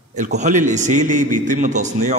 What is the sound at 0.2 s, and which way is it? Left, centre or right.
A man's voice, right.